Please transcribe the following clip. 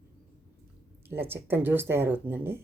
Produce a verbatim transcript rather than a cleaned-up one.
ఇలా చిక్కని జ్యూస్ తయారవుతుందండి.